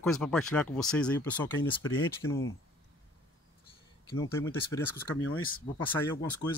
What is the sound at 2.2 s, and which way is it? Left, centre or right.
Speech, left.